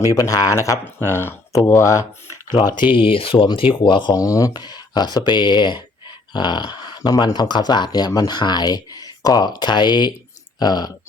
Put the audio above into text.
มีปัญหานะครับ ตัวหลอดที่สวมที่หัวของสเปรย์ น้ำมันทำความสะอาดเนี่ยมันหายก็ใช้